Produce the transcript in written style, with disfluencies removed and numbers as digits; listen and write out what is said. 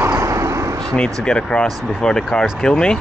She needs to get across before the cars kill me.